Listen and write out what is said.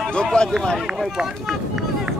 Nu poate, Mari, nu mai poate.